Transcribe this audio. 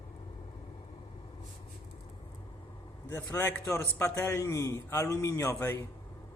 Deflektor z patelni aluminiowej.